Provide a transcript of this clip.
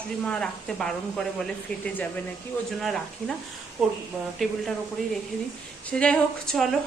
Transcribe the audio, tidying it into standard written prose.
মা রাখতে বারণ করে, বলে ফেটে যাবে নাকি, ওর জন্য আর রাখি না, ওর টেবিলটার ওপরেই রেখে দিই। সে যাই হোক, চলো।